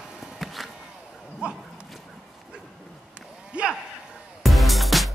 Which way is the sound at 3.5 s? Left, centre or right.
Centre.